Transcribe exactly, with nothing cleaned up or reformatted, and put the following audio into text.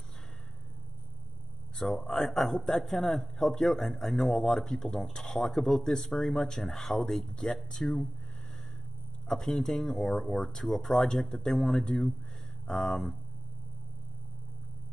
So I, I hope that kinda helped you out. I, I know a lot of people don't talk about this very much and how they get to a painting or, or to a project that they wanna do. Um,